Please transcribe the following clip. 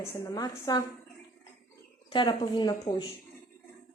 Sobie na maksa. Teraz powinno pójść.